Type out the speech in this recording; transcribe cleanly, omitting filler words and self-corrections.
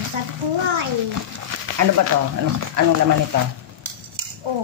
Sabi ko nga eh. Ano ba to? Anong laman nito? Oh.